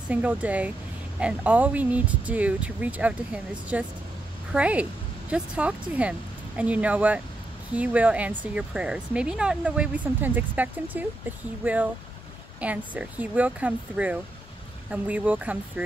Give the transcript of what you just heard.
Single day. And all we need to do to reach out to Him is just pray. Just talk to Him. And you know what? He will answer your prayers. Maybe not in the way we sometimes expect Him to, but He will answer. He will come through, and we will come through.